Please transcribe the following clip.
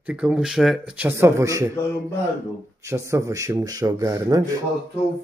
Tylko muszę czasowo się. Do Lombardu. Czasowo się muszę ogarnąć. Kotów.